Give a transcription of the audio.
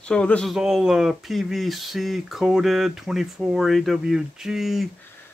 So this is all PVC coated, 24 AWG.